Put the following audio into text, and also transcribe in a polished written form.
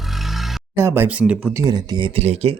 വൈബ്സിന്റെ പുതിയൊരു അധ്യായത്തിലേക്ക്.